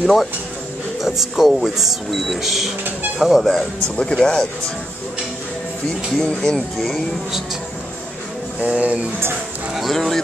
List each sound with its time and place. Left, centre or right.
0.0 s speech: centre
3.5 s speech: centre
6.2 s speech: centre
6.8 s speech: centre
8.5 s speech: right
9.8 s speech: centre